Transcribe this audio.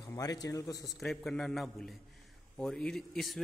हमारे चैनल को सब्सक्राइब करना ना भूलें और इस।